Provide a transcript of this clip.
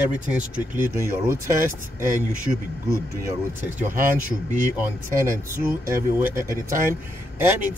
Everything strictly doing your road test, and you should be good doing your road test. Your hand should be on 10 and 2 everywhere, anytime.